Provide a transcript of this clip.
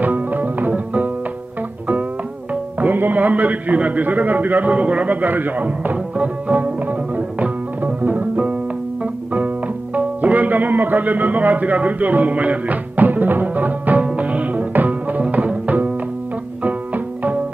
Bongo Muhammad kina gesere ngar diga me ko rama gare jama. Kuben gama makalle me maga tiga giri doru manyande.